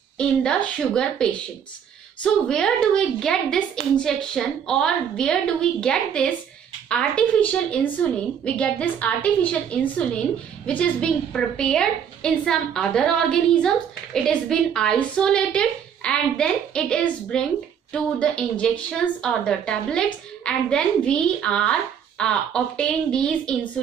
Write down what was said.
in the sugar patients. So where do we get this injection or where do we get this artificial insulin? We get this artificial insulin which is being prepared in some other organisms. It is being isolated and then it is brought to the injections or the tablets, and then we are obtaining these insulin.